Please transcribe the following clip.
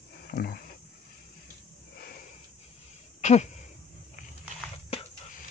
Ano?